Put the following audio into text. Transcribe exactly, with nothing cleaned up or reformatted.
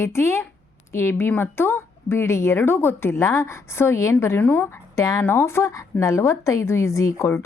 ಐತಿ A B ಮತ್ತು B D ಎರಡೂ ಗೊತ್ತಿಲ್ಲ. ಸೊ ಏನು ಬರೀನು? ಟ್ಯಾನ್ ಆಫ್ ನಲವತ್ತೈದು is equal.